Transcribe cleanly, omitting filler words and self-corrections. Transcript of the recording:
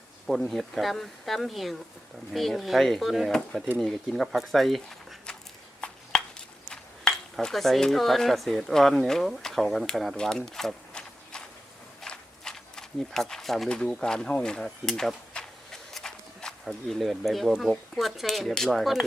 ป่นเห็ดครับ ตำแห้ง ตำแห้งเห็ดไข่นี่ครับ บัดทีนี้ก็กินกับผักไส้ ผักไส้ ผักเกษตรอ่อนนี่ โอ้ เข้ากันขนาดหวานครับ มีผักตามฤดูกาลเฮานี่ครับ กินกับผักอีเลิศ ใบบัวบก เรียบร้อยครับ